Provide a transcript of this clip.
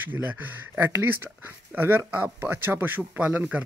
मुश्किल है। एटलीस्ट अगर आप अच्छा पशुपालन करते।